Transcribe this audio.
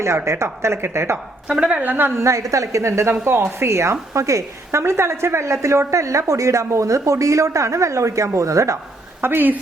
ആവട്ടെ കേട്ടോ, തിളക്കട്ടെ കേട്ടോ. നമ്മുടെ വെള്ളം നന്നായിട്ട് തിളയ്ക്കുന്നുണ്ട്. നമുക്ക് ഓഫ് ചെയ്യാം. ഓക്കെ, നമ്മൾ തിളച്ച വെള്ളത്തിലോട്ടല്ല പൊടി ഇടാൻ പോകുന്നത്, പൊടിയിലോട്ടാണ് വെള്ളം ഒഴിക്കാൻ പോകുന്നത് കേട്ടോ. അപ്പൊ ഈസി.